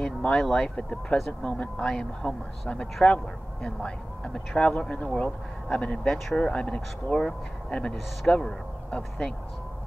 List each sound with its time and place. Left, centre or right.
0.0 s speech: centre
6.0 s speech: centre
6.3 s speech: centre